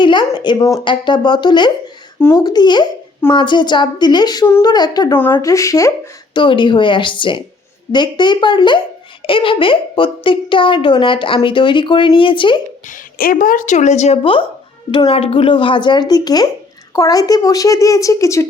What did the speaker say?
নিলাম এবং একটা বোতলের মুখ দিয়ে মাঝে চাপ দিলে সুন্দর একটা ডোনাটের শেপ তৈরি হয়ে আসছে। দেখতেই পারলে। এইভাবে প্রত্যেকটা ডোনাট আমি তৈরি করে নিয়েছি। এবার চলে যাব ডোনাটগুলো ভাজার দিকে। কড়াইতে বসিয়ে দিয়েছি কিছু।